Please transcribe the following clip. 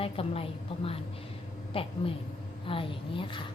ได้กำไรประมาณ 80,000อะไรอย่างเงี้ยค่ะ